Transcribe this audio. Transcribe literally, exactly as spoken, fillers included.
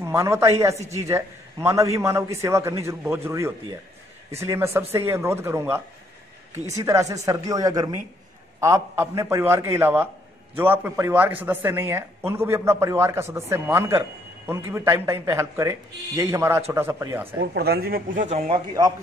मानवता ही ऐसी चीज है, मानव ही मानव की सेवा करनी जरूर- बहुत जरूरी होती है। इसलिए मैं सबसे ये अनुरोध करूंगा कि इसी तरह से सर्दी हो या गर्मी, आप अपने परिवार के अलावा जो आपके परिवार के सदस्य नहीं है, उनको भी अपना परिवार का सदस्य मानकर उनकी भी टाइम टाइम पे हेल्प करें। यही हमारा छोटा सा प्रयास है। और प्रधान जी, मैं पूछना चाहूंगा कि आप।